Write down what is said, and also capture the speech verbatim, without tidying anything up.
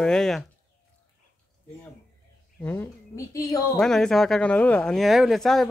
De ella. ¿Mm? Mi tío. Bueno, ahí se va a cargar una duda. Ania Euler sabe.